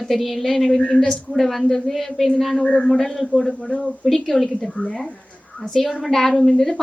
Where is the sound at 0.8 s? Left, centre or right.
Left.